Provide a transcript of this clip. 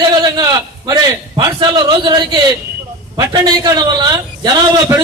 అదేవిధంగా మరి పాఠశాలలో రోజు రోజుకి పట్టణీకరణ వల్ల జనాభా.